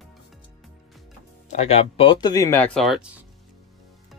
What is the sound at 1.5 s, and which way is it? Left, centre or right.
Speech, left.